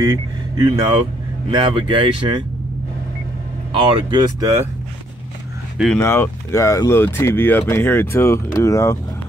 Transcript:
You know, navigation, all the good stuff. You know, got a little TV up in here too, you know.